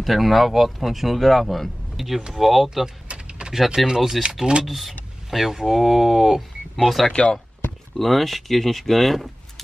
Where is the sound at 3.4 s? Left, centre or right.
Right.